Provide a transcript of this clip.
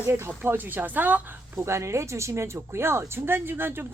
덮어주셔서 보관을 해주시면 좋고요. 중간중간 좀